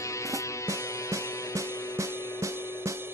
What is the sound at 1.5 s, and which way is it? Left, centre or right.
Music, right.